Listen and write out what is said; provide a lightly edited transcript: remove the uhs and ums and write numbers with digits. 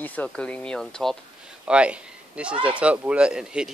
Circling me on top. Alright, this is the third bullet. It hit.